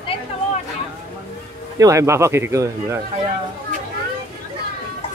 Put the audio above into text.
因為係買翻屋企食㗎嘛，係咪？係啊。